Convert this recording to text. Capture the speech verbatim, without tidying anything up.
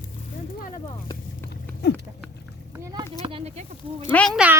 เดินทั่วแล้วบอก เนี่ยเราจะให้ดันจะเก็บกระปู แมงดา